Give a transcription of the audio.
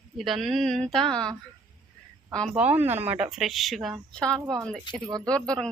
ఇదంతా బాగుందన్నమాట, ఫ్రెష్గా చాలా బాగుంది. ఇదిగో దూర దూరం.